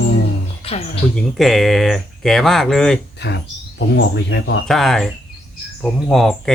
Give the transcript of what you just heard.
ค่ะ ผู้หญิงแก่แก่มากเลย ครับ ผมงอกเลยใช่ไหมพ่อ ใช่ ผมงอกแก